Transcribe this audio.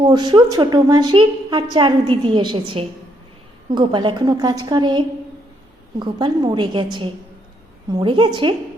পরশু ছোট মাসি আর চারু দিদি এসেছে। গোপাল এখনো কাজ করে? গোপাল মরে গেছে। মরে গেছে?